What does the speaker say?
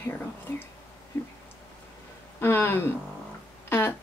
Hair off there. There we go. At